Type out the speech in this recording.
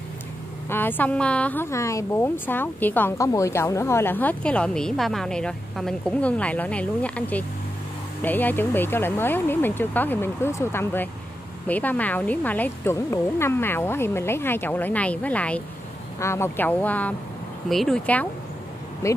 Xong hết 2, 4, 6, chỉ còn có 10 chậu nữa thôi là hết cái loại mỹ ba màu này rồi. Và mình cũng ngưng lại loại này luôn nha anh chị, để chuẩn bị cho loại mới. Nếu mình chưa có thì mình cứ sưu tầm về. Mỹ ba màu nếu mà lấy chuẩn đủ 5 màu thì mình lấy hai chậu loại này với lại một chậu mỹ đuôi cáo. Mỹ.